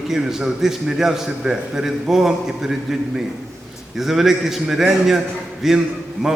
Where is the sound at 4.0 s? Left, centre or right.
Centre.